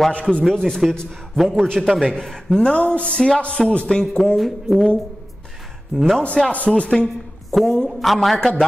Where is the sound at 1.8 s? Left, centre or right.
Centre.